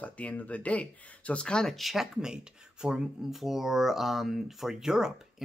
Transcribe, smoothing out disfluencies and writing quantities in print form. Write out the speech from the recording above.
At the end of the day. So it's kind of checkmate for Europe.